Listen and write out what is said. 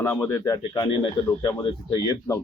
मनामध्ये त्या ठिकाणी नाही तर डोक्यामध्ये तिथे येत नव्हतं.